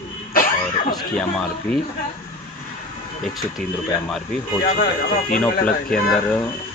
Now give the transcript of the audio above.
और इसकी MRP 103 रुपये MRP हो चुकी है। तो तीनों प्लग के अंदर।